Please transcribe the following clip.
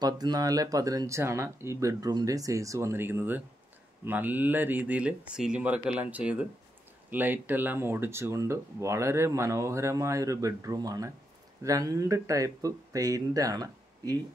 14-15 ഈ ബെഡ്റൂമിന്റെ സൈസ് വന്നിരിക്കുന്നത്. നല്ല രീതിയിൽ സീലിംഗ് വർക്കെല്ലാം ചെയ്ത് ലൈറ്റെല്ലാം ഓടിച്ചുകൊണ്ട് വളരെ മനോഹരമായൊരു ബെഡ്റൂമാണ്. രണ്ട് ടൈപ്പ് പെയിൻറ്റാണ് ഈ